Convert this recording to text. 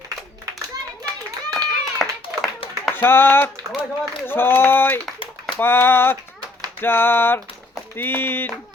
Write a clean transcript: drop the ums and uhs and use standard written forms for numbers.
7, 6, 5, 4, 3।